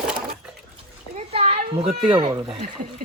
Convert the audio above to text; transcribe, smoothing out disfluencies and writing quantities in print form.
মুখের থেকে বড় দেখ।